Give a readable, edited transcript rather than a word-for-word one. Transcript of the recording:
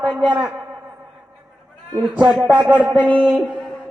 ಜನ. ಇನ್ ಚಟ್ಟ ಕಟ್ತೀನಿ.